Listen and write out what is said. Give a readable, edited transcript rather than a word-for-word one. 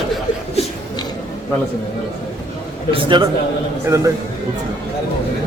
നല്ല സിനിമ, നല്ല സിനിമ. ചേട്ടാ, ഏതുണ്ട്?